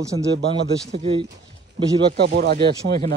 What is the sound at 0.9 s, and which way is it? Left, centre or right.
Speech, right.